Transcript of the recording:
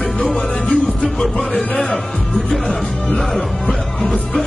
Know what I used to, but running now. We got a lot of rap and respect.